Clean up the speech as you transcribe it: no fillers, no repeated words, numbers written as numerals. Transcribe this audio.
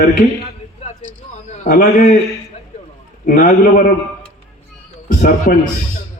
గారికి, అలాగే నాగులవరం సర్పంచ్.